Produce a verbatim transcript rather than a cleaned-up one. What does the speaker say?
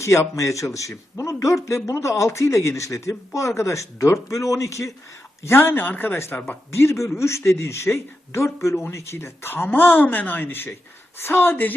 Yapmaya çalışayım. Bunu dört ile, bunu da altı ile genişleteyim. Bu arkadaş dört bölü on iki. Yani arkadaşlar bak, bir bölü üç dediğin şey dört bölü on iki ile tamamen aynı şey. Sadece